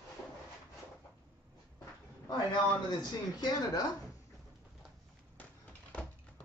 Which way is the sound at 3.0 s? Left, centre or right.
Left.